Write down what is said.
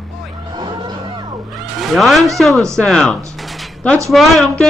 Yeah, I am still in sound. That's right, I'm getting.